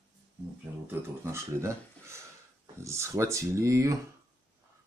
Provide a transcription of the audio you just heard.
Например, вот эту вот нашли, да? Схватили ее.